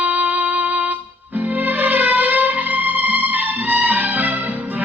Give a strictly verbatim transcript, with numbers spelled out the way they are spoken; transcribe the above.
(no speech)